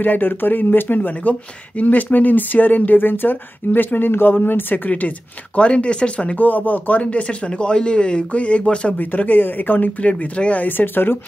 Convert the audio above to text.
राइटहरू पऱ्यो। इन्भेस्टमेन्ट भनेको investment in share and debenture, investment in government securities। Current assets भनेको, अब करेन्ट एसेट्स भनेको अहिलेकै एक वर्षभित्रकै, एकाउन्टिङ पिरियडभित्रकै एसेट्सहरू।